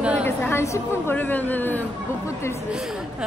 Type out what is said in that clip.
모르겠어요. 한 10분 걸으면은 못 버틸 수도 있을 것 같아요.